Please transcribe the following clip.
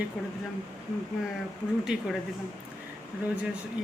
করে দিলাম, রুটি করে দিলাম। রোজ।